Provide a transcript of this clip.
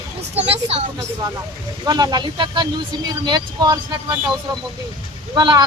మీకు ఎందుకున్నది? ఇవాళ లలితక్కను చూసి మీరు నేర్చుకోవాల్సినటువంటి అవసరం ఉంది. ఇవాళ.